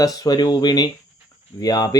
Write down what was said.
സ്വരൂപിണി. വ്യാപി.